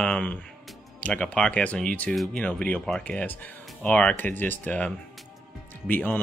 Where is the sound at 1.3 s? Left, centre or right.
Centre.